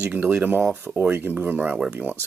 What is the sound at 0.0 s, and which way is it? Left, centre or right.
Speech, right.